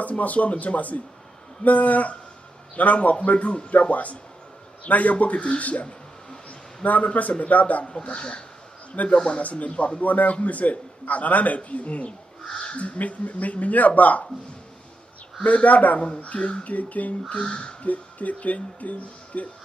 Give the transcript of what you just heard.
Masoa me ntoma sei na Nana Amoako mɛduru dwabɔ ase na yɛbɔ kete yi hyia me na mepɛ sɛ medaadaa me ho kakra na dwabɔ no ase nipa dodoɔ no ahunu sɛ a Nana na apue no. Nti menyɛ ba a medaadaa no ken ken ken ken ke ke ken ken ke.